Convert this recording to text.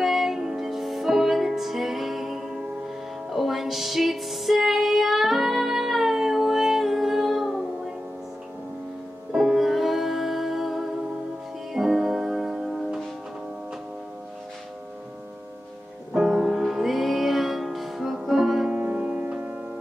Waited for the day when she'd say, I will always love you. Lonely and forgotten.